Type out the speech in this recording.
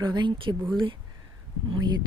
Здоровенькі були мої.